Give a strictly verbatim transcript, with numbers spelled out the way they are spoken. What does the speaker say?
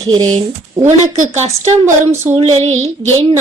உனக்கு கஷ்டம் வரும் சூழலில் என்.